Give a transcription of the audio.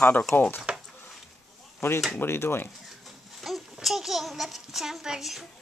Hot or cold? What are you doing? I'm checking the temperature.